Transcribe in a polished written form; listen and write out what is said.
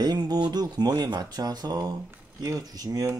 메인보드 구멍에 맞춰서 끼워 주시면.